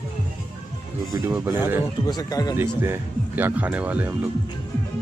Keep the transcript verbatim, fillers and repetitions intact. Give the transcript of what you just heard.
तो वीडियो में बने रहे, देखते हैं क्या खाने वाले हम लोग।